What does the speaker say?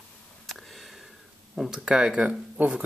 Om te kijken of ik